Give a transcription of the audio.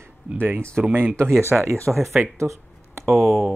de instrumentos y esos efectos o